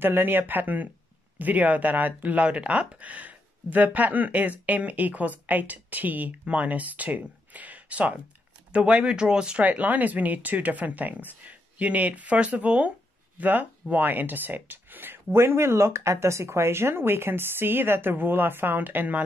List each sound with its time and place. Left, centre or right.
0.0 s speech: right; by 9.7 s centre
9.7 s speech: right
15.3 s speech: right